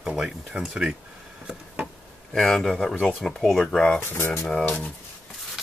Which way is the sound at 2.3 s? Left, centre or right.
Centre.